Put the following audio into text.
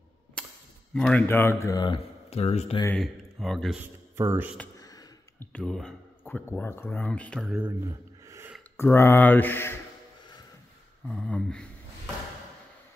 Morning, Doug. Thursday, August 1st. Do a quick walk around. Start here in the garage.